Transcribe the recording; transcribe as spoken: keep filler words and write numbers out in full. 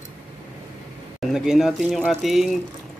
Lagay natin yung ating